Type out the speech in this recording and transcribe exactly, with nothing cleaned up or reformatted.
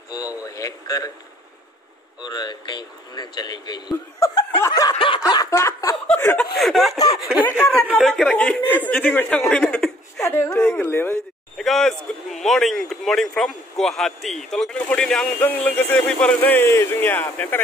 वो हैकर और कहीं घूमने चली गई। Hacker गिदिंबाय थांबाय। Hey guys, good morning, good morning from Guwahati. लोगोफोर, दिनै आंजों लोगोसे फैफारो नै जोंनिया।